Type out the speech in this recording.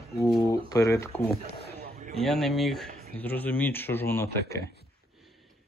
У передку. Я не міг зрозуміти, що ж воно таке.